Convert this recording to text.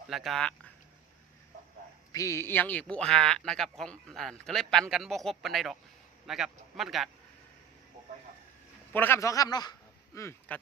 แล้วก็ พี่อิหยังอีกบุหานะครับของก็เลยปันกันบ่ครบปันใดดอกนะครับ มันก็ พละคำสองคำเนาะ ก็